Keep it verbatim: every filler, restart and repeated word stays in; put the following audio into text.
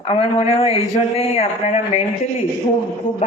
আমার মনে হয় এই জন্যেই আপনারা মেন্টালি খুব খুব।